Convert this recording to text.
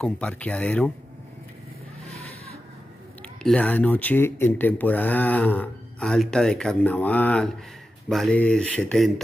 Con parqueadero. La noche en temporada alta de carnaval vale 70,